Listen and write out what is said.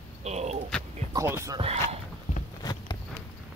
Oh, get closer.